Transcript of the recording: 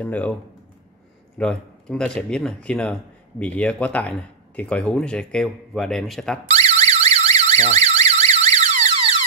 NO. Rồi chúng ta sẽ biết là khi nào bị quá tải này thì còi hú nó sẽ kêu và đèn nó sẽ tắt. Thấy không?